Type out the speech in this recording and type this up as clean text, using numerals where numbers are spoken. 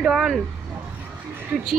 On to